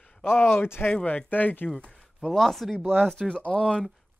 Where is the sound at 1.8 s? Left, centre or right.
Left.